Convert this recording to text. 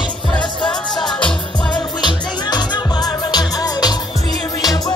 First dancehall, while we they on a war and a hype.